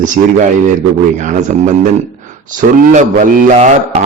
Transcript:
சீர்காழியில் இருக்கக்கூடிய ஞானசம்பந்தன் சொல்ல வல்லார்.